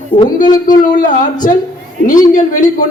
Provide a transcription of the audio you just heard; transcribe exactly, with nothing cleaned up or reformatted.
உங்களுக்குள் உள்ள ஆற்றல் நீங்கள் வெளிக்கொண்டு.